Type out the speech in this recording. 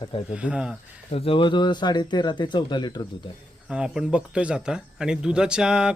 काय ते दूध? तर जवळजवळ 13.5 ते 14 लिटर दूध आहे. हा, आपण बघतोयच आता. आणि दुधाच्या.